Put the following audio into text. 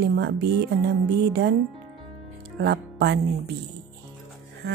5B, 6B dan 8B.